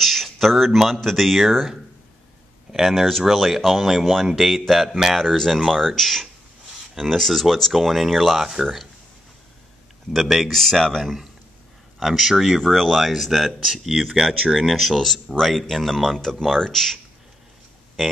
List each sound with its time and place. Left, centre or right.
0.0 s speech: centre
2.7 s speech: centre
10.1 s speech: centre